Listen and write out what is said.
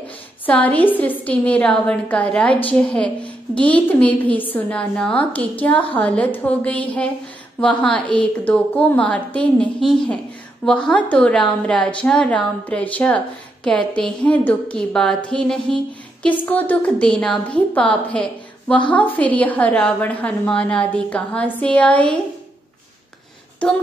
सारी सृष्टि में रावण का राज्य है। गीत में भी सुना ना कि क्या हालत हो गई है। वहां एक दो को मारते नहीं हैं। वहां तो राम राजा राम प्रजा कहते हैं, दुख की बात ही नहीं। किसको दुख देना भी पाप है। वहां फिर यह रावण हनुमान आदि कहाँ से आए? तुम।